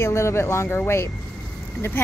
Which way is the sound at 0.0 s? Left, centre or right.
Left.